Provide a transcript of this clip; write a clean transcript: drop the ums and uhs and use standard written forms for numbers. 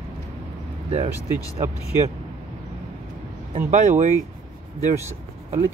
They are stitched up to here. And by the way, there's a little